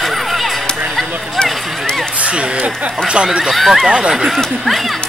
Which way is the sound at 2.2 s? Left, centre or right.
Right.